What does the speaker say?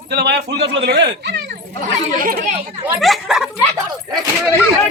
মায়ের ফুল গাছগুলো দিল রে।